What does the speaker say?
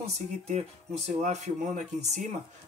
Conseguir ter um celular filmando aqui em cima.